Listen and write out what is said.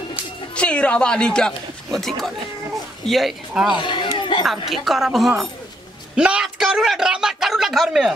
चीरा वाली के अथी करे ये। हां आब की करब हम? नाच करू ना, ड्रामा करू ना घर में।